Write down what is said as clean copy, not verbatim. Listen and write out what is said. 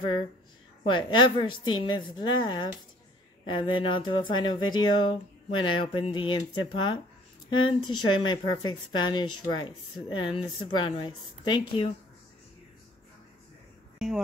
Whatever steam is left, and then I'll do a final video when I open the Instant Pot and to show you my perfect Spanish rice. And this is brown rice. Thank you.